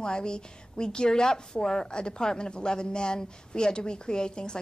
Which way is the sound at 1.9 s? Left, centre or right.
Left.